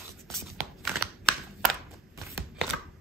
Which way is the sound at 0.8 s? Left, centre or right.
Centre.